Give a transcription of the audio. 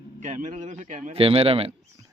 Camera. Cameraman.